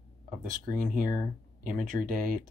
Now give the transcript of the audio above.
of the screen here, imagery date.